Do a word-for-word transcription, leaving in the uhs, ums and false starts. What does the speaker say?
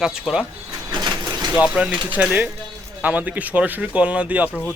কাজ করা। তো আপনারা নিতে চাইলে আমাদেরকে সরাসরি কল না দিয়ে আপনারা।